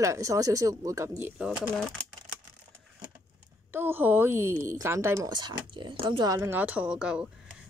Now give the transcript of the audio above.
涼爽少少，唔會咁熱咯。咁樣都可以減低摩擦嘅。咁仲有另外一套我夠。